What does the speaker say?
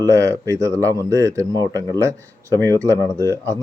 பெய்ததெல்லாம் வந்து தென் மாவட்டங்களில் சமீபத்தில் நடந்தது.